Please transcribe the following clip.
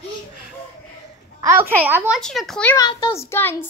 Okay, I want you to clear out those guns.